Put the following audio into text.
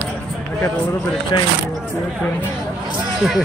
I got a little bit of change.